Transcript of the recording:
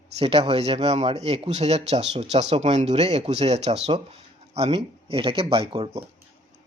সেটা হয়ে যাবে আমার 21,400, 400 পয়েন্ট দূরে 21,400 আমি এটাকে বাই করব।